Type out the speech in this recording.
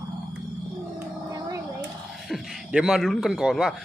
ยังไม่เลย เดี๋ยวมาลุ้นกันก่อนว่า